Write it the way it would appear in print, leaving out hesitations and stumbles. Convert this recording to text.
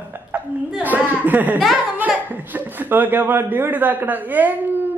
Okay, അപ്പൊ duty താക്കണ.